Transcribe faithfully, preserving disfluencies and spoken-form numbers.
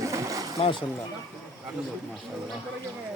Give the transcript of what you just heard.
মাশাআল্লাহ। মাশাআল্লাহ।